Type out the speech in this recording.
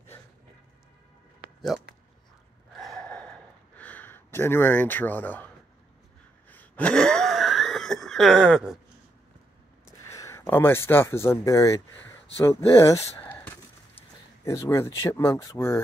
Yep. January in Toronto. All my stuff is unburied. So this is where the chipmunks were.